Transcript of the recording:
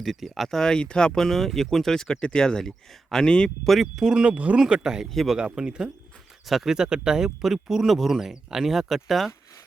देते. आता इथं आपण 39 कट्टे तयार झाली आणि परिपूर्ण भरून कट्टा आहे. हे बघा, आपण इथं साखरेचा कट्टा आहे, परिपूर्ण भरून आहे आणि हा कट्टा.